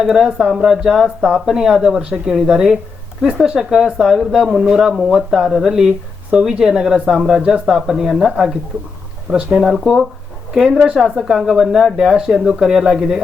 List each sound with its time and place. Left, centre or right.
0.0 s speech: centre
6.3 s speech: centre